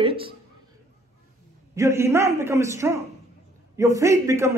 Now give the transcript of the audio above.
Your iman becomes strong. Your faith becomes